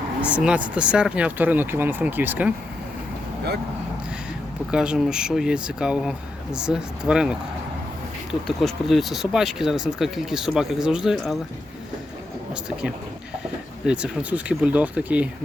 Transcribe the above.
17 серпня, авторинок Івано-Франківська. Як? Покажемо, що є цікавого з тваринок. Тут також продаються собачки, зараз не така кількість собак, як завжди, але ось такі. Дивіться, французький бульдог такий.